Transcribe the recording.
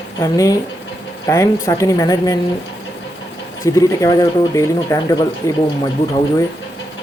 એમની ટાઈમ સાથેની મેનેજમેન્ટ, સીધી રીતે કહેવા જાવ તો ડેઇલીનું ટાઈમ ટેબલ એ બહુ મજબૂત હોવું જોઈએ.